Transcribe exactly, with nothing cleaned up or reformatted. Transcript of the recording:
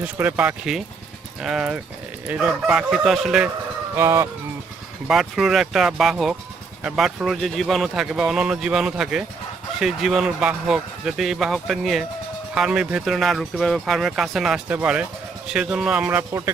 বিশেষ করে পাখি, এরকম পাখি তো আসলে বার্ড ফ্লুর একটা বাহক। আর বার্ড ফ্লুর যে জীবাণু থাকে বা অন্যান্য জীবাণু থাকে, সেই জীবাণুর বাহক, যাতে এই বাহকটা নিয়ে ফার্মের ভেতরে না ঢুকতে পারে বা ফার্মের কাছে না আসতে পারে, সেজন্য আমরা প্রোটেক্ট।